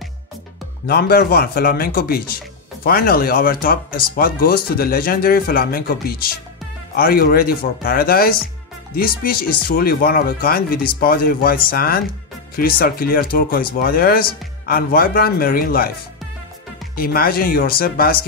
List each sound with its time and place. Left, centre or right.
0.8 s speech: left
16.9 s speech: left